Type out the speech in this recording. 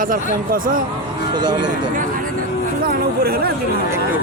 হাজার কম কষা। সোজা হলে দিতেন? উপরে হলে। একটু।